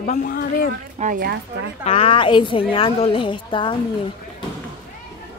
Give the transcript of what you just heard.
Vamos a ver. Ah, ya está. Ah, enseñándoles está, miren.